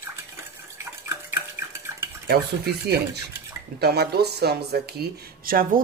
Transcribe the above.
É o suficiente. Então, adoçamos aqui. Já vou